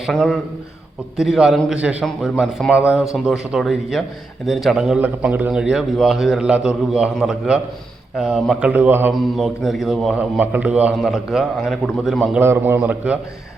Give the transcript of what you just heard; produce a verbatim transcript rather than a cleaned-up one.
വർഷങ്ങൾ ഒത്തിരി കാലങ്ങൾക്ക് ശേഷം ഒരു മനസ്സമാധാനവും സന്തോഷത്തോടെ ഇരിക്കുക, എന്തെങ്കിലും ചടങ്ങുകളിലൊക്കെ പങ്കെടുക്കാൻ കഴിയുക, വിവാഹിതരല്ലാത്തവർക്ക് വിവാഹം നടക്കുക, മക്കളുടെ വിവാഹം നോക്കി നിൽക്കുന്ന മക്കളുടെ വിവാഹം നടക്കുക, അങ്ങനെ കുടുംബത്തിൽ മംഗളകർമ്മങ്ങൾ നടക്കുക.